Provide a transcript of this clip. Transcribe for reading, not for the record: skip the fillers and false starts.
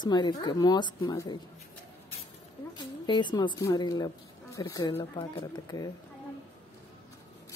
மாதிரி இருக்குது, மாஸ்க் மாதிரி, ஃபேஸ் மாஸ்க் மாதிரி இல்லை இருக்குது இல்லை பார்க்குறதுக்கு.